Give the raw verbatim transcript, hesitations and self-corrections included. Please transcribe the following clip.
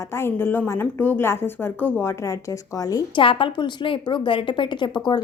ఇందులో మనం two glasses వరకు వాటర్ యాడ్ చేసుకోవాలి. చేపల పులుసులో ఎప్పుడు గరిటె పెట్టి తిప్పకూడదు.